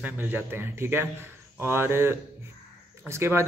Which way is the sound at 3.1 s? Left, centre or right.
Right.